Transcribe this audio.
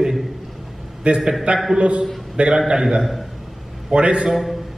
De espectáculos de gran calidad. Por eso,